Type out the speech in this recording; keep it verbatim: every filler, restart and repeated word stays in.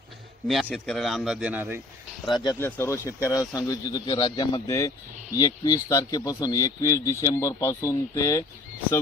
मी शेतकऱ्याला अंदाज देणार आहे. राज्यातल्या सर्व शेतकऱ्याला सांगू इच्छितो की राज्यामध्ये एकवीस तारखेपासून, एकवीस डिसेंबरपासून ते.